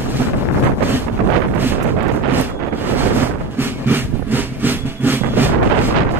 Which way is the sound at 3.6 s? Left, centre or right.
Right.